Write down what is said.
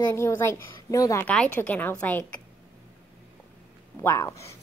And then he was like, no, that guy took it. And I was like, wow.